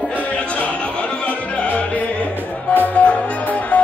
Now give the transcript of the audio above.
Yakyala balubaludaale.